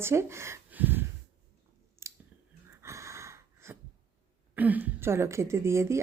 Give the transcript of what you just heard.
চলো খেতে দিয়ে দিই।